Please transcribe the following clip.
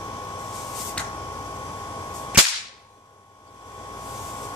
(no speech)